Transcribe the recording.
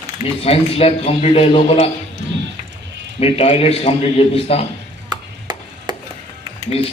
మీ science lab complete అయ్యే లోపల మీ toilets complete చేపిస్తా. మీ.